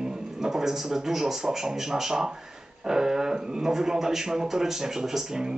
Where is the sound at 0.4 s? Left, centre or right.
Centre.